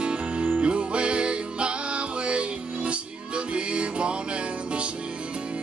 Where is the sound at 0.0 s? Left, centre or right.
Right.